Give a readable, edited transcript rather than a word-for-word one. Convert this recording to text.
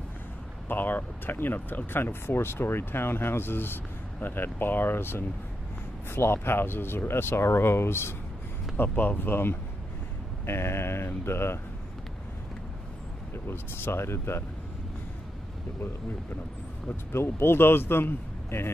bar, you know, kind of four-story townhouses that had bars and flop houses or SROs above them. And it was decided that we were going to, let's bulldoze them.